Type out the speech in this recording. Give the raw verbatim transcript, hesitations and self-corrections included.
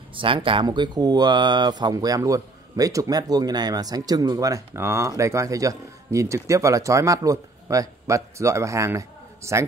Sáng cả một cái khu phòng của em luôn. Mấy chục mét vuông như này mà sáng trưng luôn các bác này. Đó, đây các bác thấy chưa? Nhìn trực tiếp vào là chói mắt luôn. Đây, bật dọi vào hàng này. Sáng.